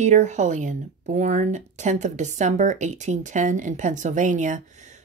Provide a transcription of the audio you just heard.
Peter Hullihen, born 10th of December, 1810 in Pennsylvania,